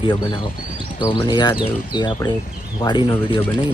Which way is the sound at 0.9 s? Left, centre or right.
Centre.